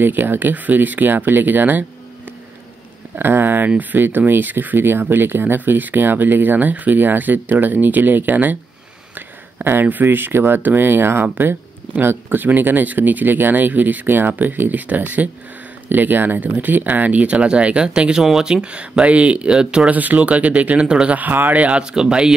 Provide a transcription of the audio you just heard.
लेके आके फिर इसके यहाँ पे लेके जाना है एंड फिर तुम्हें इसके फिर यहाँ पे लेके आना है, फिर इसके यहाँ पे लेके जाना है, फिर यहाँ से थोड़ा सा नीचे लेके आना है एंड फिर इसके बाद तुम्हें यहाँ पे कुछ भी नहीं करना है, इसको नीचे लेके आना है, फिर इसके यहाँ पे फिर इस तरह से लेके आना है तुम्हें, ठीक। एंड ये चला जाएगा। Thank you so much watching भाई। थोड़ा सा स्लो करके देख लेना, थोड़ा सा हार्ड है आज का भाई।